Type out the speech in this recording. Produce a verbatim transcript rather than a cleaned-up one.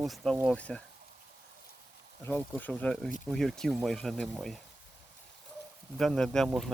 Оставався. Жалко, що вже огірків майже немає. Де-не-де можна.